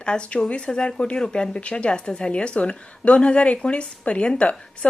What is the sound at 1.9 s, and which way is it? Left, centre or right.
A woman's voice, left.